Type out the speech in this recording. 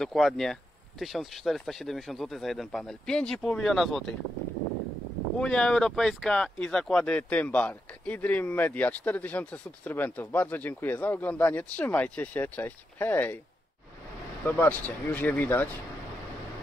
Dokładnie 1470 zł za jeden panel. 5,5 miliona złotych. Unia Europejska i zakłady Tymbark. I Dream Media, 4000 subskrybentów. Bardzo dziękuję za oglądanie. Trzymajcie się, cześć, hej! Zobaczcie, już je widać.